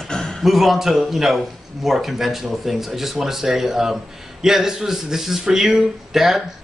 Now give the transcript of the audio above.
Move on to, you know, more conventional things, I just want to say, yeah, this is for you, Dad.